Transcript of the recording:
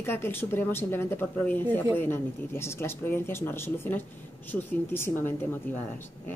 Que el Supremo simplemente por providencia puede inadmitir. Ya sabes que las providencias son unas resoluciones sucintísimamente motivadas, ¿eh?